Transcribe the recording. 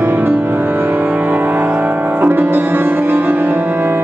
(no speech)